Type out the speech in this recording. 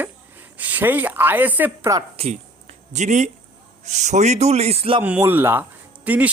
সেই আইএসএফ প্রার্থী যিনি শহীদুল ইসলাম মোল্লা, তিনি।